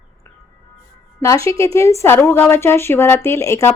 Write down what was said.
नाशिक येथील सारूळ गावाच्या शिवारातील एका